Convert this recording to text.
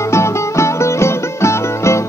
(no speech)